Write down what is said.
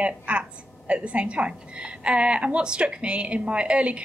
At the same time. And what struck me in my early